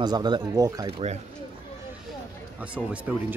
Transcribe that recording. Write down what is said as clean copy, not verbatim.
I was having a little walk over here. I saw this building.